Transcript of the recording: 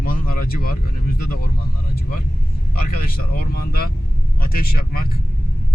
Ormanın aracı var. Önümüzde de ormanın aracı var. Arkadaşlar, ormanda ateş yakmak.